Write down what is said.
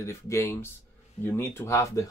Games. You need to have the